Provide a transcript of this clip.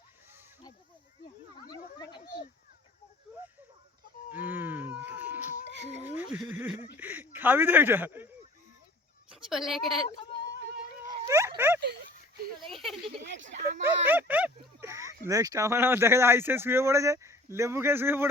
খাবি তো এটা? চলে গেছে। নেক্সট আমার দেখা যায় আইসে শুয়ে পড়েছে, লেবু খেয়ে শুয়ে পড়েছে।